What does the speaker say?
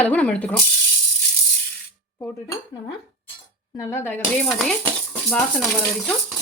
அளவு நம்ம எடுத்துக்கிறோம். போட்டுட்டு நம்ம நல்லா அதே மாதிரியே வாசனை வர வரைக்கும்.